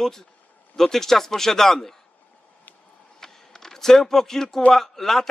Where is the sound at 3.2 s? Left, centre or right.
Centre.